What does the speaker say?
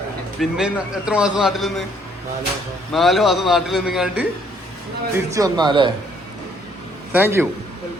പിന്നെ എത്ര മാസം നാട്ടിൽ നിന്ന്? 4 മാസം നാട്ടിൽ നിന്നിങ്ങാണ്ട് തിരിച്ചു വന്നാലേ. Thank you.